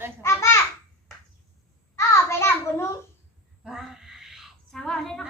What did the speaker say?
ป้า ป้า เอาออกไปดำกูนุ่ม ว้า ช่างว่าได้เนาะ